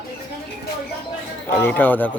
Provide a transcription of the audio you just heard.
আর এটাও দেখো।